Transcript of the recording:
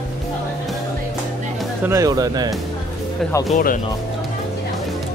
真的有人呢，哎，好多人哦。